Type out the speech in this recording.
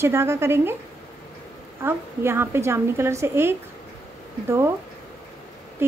धागा करेंगे। अब यहाँ पे जामनी कलर से 1 2 3।